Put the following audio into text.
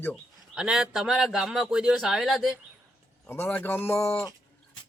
અને તમારા ગામમાં કોઈ દિવસ આવેલા તે? અમારા ગામમાં.